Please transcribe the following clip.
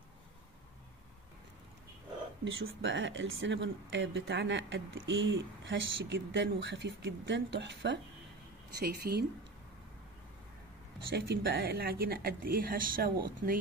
نشوف بقى السينابون بتاعنا قد إيه هش جدا وخفيف جدا، تحفة. شايفين بقى العجينة قد إيه هشة وقطنية.